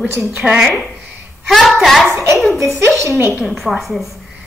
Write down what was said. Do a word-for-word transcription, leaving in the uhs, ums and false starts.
Which in turn helped us in the decision-making process.